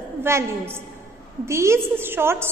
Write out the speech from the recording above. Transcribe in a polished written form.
values. These short